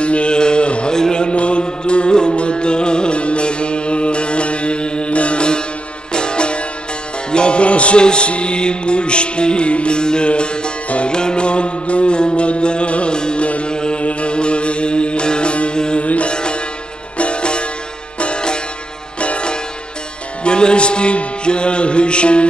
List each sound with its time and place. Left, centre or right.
0.0 s mantra: left
1.1 s music: left
13.7 s mantra: left
14.0 s music: left
18.2 s sitar: left
19.1 s music: left